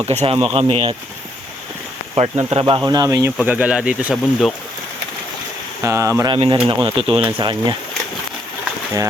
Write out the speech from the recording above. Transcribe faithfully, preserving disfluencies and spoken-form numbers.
Magkasama kami at part ng trabaho namin yung paggagala dito sa bundok. Ah, marami na rin ako natutunan sa kanya. Kaya